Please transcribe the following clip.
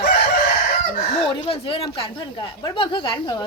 หมู่ที่เพิ่นซื้อนำกันเพิ่นก็บ่ได้เบิ่งคือกันเพิ่นว่า